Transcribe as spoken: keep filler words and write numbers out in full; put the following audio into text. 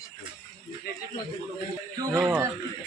જો.